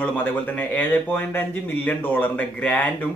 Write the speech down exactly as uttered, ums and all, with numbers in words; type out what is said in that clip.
അതേപോലെ തന്നെ ഏഴ് പോയിന്റ് അഞ്ച് മില്യൺ ഡോളറിന്റെ ഗ്രാന്റും.